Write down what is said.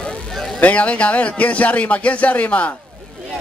Venga, venga, a ver, ¿quién se arrima? ¿Quién se arrima?